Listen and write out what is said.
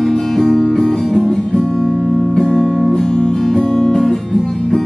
(no speech)